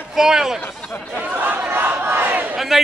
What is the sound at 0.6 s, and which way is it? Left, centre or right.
Speech, left.